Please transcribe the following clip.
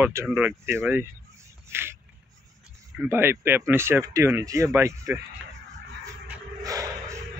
बहुत ठंड लगती है भाई। बाइक पे अपनी सेफ्टी होनी चाहिए बाइक पे।